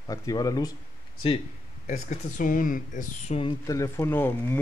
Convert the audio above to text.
Activar la luz. Sí, es que este es un teléfono.